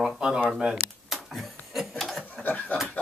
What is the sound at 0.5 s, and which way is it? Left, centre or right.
Speech, centre.